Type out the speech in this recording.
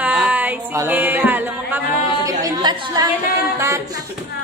Bye. Sige, halong mo kamo. Keep in touch lang, keep in touch.